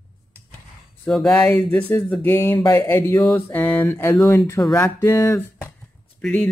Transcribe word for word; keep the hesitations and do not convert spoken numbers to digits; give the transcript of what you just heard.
So guys, this is the game by Eidos and Elo Interactive. It's pretty.